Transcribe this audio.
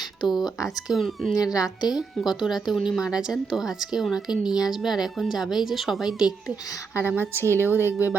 তো আজকে রাতে, গত রাতে উনি মারা যান, তো আজকে ওনাকে নিয়ে আসবে। আর এখন যাবে এই যে সবাই দেখতে, আর আমার ছেলেও দেখবে।